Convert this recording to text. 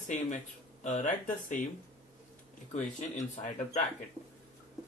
Write the same equation inside a bracket.